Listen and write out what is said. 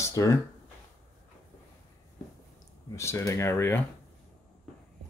The sitting area.